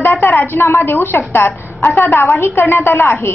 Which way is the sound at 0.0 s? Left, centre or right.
Left.